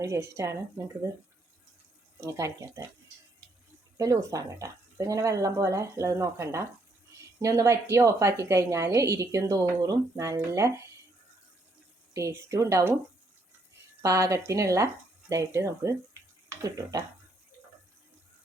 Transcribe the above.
വിചാരിച്ചിട്ടാണ് നിങ്ങൾക്കിത് കാണിക്കാത്തത്. ഇപ്പോൾ ലൂസാണ് കേട്ടോ. ഇപ്പോൾ ഇങ്ങനെ വെള്ളം പോലെ ഉള്ളത് നോക്കണ്ട. ഇനി ഒന്ന് വറ്റി ഓഫാക്കി കഴിഞ്ഞാൽ ഇരിക്കും തോറും നല്ല ടേസ്റ്റും ഉണ്ടാവും, പാകത്തിനുള്ള ഇതായിട്ട് നമുക്ക് കിട്ടും കേട്ടോ.